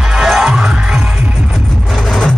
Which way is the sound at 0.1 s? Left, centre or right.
Centre.